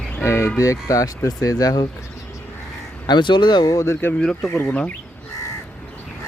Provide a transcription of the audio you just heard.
এই দু একটা আসতেছে, যা হোক আমি চলে যাব, ওদেরকে আমি বিরক্ত করব না।